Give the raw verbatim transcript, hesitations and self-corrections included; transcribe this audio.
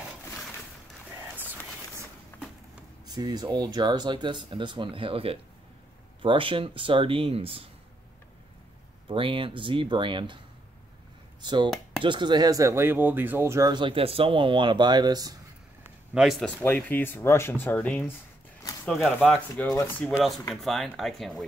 That's sweet. See these old jars like this? And this one, hey, look at Russian sardines. Brand, Z brand. So just 'cause it has that label, these old jars like that, someone will wanna buy this. Nice display piece, Russian sardines. Still got a box to go. Let's see what else we can find. I can't wait.